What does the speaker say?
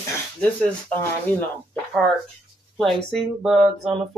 This is, you know, the park place. See bugs on the floor.